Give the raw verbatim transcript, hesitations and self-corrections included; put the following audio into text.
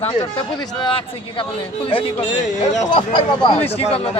Police রাখছে কি কারণে? পুলিশ কি করবে? পুলিশ কি করবে?